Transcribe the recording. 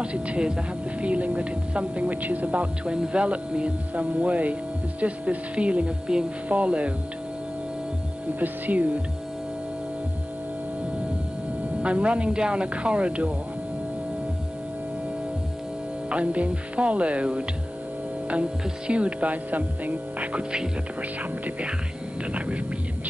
It is, I have the feeling that it's something which is about to envelop me in some way. There's just this feeling of being followed and pursued. I'm running down a corridor. I'm being followed and pursued by something. I could feel that there was somebody behind and I was being